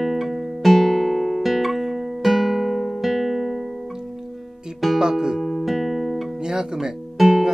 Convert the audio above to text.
1拍2拍目。